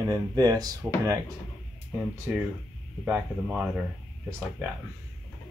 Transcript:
And then this will connect into the back of the monitor just like that.